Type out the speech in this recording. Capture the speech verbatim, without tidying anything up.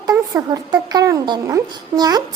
സുഹൃത്തുക്കളുണ്ടെന്നും ഞാൻ.